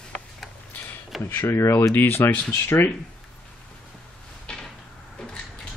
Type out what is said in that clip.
Make sure your LED is nice and straight.